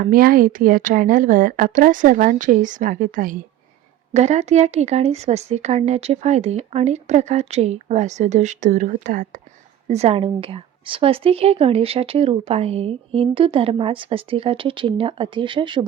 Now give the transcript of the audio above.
आम्ही आहेत या चॅनलवर आपल्या सर्वांचे स्वागत आहे. घरात या ठिकाणी स्वस्तिक काढण्याचे फायदे, अनेक प्रकारचे वास्तुदोष दूर होतात, जाणून घ्या. स्वस्तिक हे गणेशाचे रूप आहे. हिंदू धर्मात स्वस्तिकाचे चिन्ह अतिशय शुभ.